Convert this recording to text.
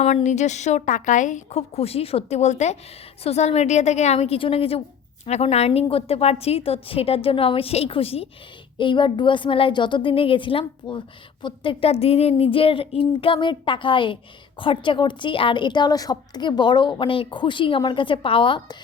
আমার নিজস্ব টাকায় খুব খুশি সত্যি বলতে। সোশ্যাল মিডিয়া থেকে আমি কিছু না কিছু এখন আর্নিং করতে পারছি, তো সেটার জন্য আমি সেই খুশি। এইবার ডুয়ার্স মেলায় যত দিনে গেছিলাম প্রত্যেকটা দিনে নিজের ইনকামের টাকায় খরচা করছি, আর এটা হলো সবথেকে বড় মানে খুশি আমার কাছে পাওয়া।